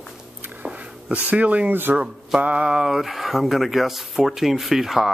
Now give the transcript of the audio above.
The ceilings are about, I'm going to guess, 14 feet high.